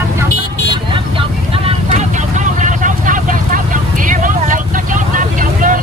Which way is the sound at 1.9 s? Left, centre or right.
Right.